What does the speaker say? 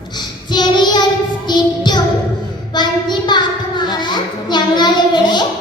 ചെറിയൊരു സ്കിറ്റും വഞ്ചിപ്പാട്ടുമാണ് ഞങ്ങളിവിടെ.